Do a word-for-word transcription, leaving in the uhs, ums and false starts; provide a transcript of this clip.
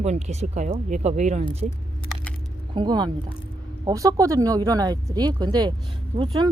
분 계실까요? 얘가 왜 이러는지 궁금합니다. 없었거든요, 이런 아이들이. 근데 요즘.